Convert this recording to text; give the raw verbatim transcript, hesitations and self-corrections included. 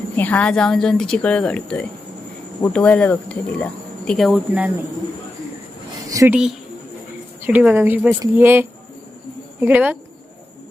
आणि हा जाऊन जाऊन तिची कळ काढतोय, उठवायला बघतोय तिला. ती काय उठणार नाही. सुटी, सुटी बघा कशी बसली आहे. इकडे बघ.